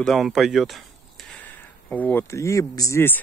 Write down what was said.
Сюда он пойдет. Вот. И здесь